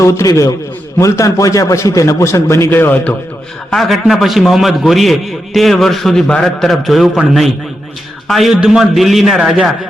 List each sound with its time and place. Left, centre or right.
0.0 s a man's voice: left
2.6 s a man's voice: left
3.7 s a man's voice: centre
8.3 s a man's voice: centre